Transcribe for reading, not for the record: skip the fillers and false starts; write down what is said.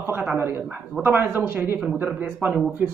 فقط على رياض محرز. وطبعا أعزائي المشاهدين فالمدرب الاسباني هو في.